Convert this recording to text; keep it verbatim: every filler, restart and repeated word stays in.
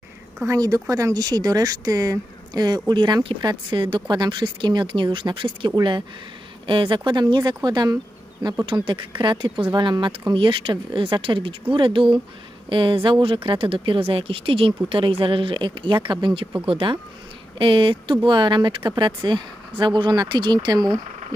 Kochani, dokładam dzisiaj do reszty uli ramki pracy, dokładam wszystkie miodnie już na wszystkie ule. Zakładam, nie zakładam na początek kraty, pozwalam matkom jeszcze zaczerwić górę, dół. Założę kratę dopiero za jakiś tydzień, półtorej, zależy jaka będzie pogoda. Tu była rameczka pracy założona tydzień temu.